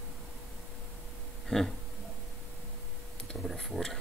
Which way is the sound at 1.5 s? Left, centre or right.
Centre.